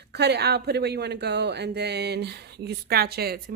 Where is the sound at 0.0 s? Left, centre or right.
Right.